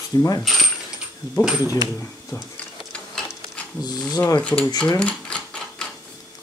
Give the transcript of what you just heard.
Снимаю. Сбоку это делаю. Так. Закручиваем.